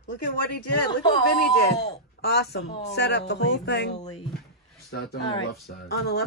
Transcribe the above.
Look at what he did. Look what Vinny did. Awesome. Set up the whole thing. Moly. Start on the left side. On the left.